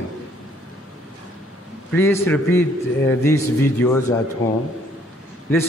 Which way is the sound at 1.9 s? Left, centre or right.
Centre.